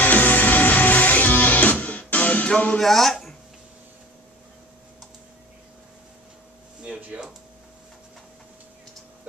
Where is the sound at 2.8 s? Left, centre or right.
Centre.